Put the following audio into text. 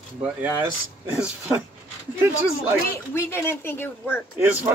But yeah, it's funny. It's just like we didn't think it would work. It's funny.